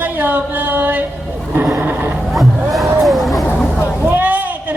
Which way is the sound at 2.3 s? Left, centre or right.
Centre.